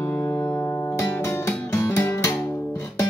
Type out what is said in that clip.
(no speech)